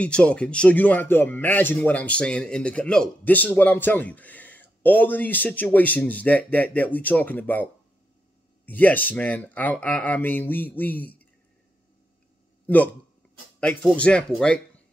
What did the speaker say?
Talking, so you don't have to imagine what I'm saying in the, no, this is what I'm telling you. All of these situations that we talking about, yes, man. I mean, we look, like, for example, right?